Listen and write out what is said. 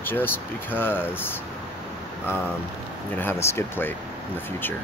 Just because I'm gonna have a skid plate in the future.